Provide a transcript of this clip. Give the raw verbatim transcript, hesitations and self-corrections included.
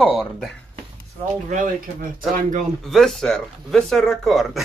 It's an old relic of a time gone. Visser, Visser Raccord.